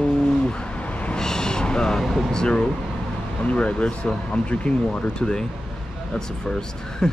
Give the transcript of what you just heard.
Coke Zero on the regular, so I'm drinking water today. That's the first.